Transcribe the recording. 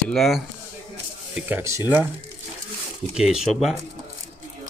Ξύλα, φυκά ξύλα που καίει η σόμπα.